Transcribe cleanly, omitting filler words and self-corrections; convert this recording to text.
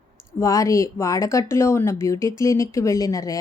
వారి వాడకట్టులో ఉన్న బ్యూటీ క్లినిక్కి వెళ్ళిన.